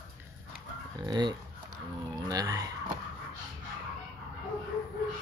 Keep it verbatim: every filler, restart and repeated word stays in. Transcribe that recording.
Đấy. Này.